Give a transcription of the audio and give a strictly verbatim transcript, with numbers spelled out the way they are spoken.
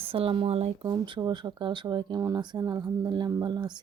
আসসালামু আলাইকুম, শুভ সকাল। সবাই কেমন আছেন? আলহামদুলিল্লাহ, আমি ভালো আছি।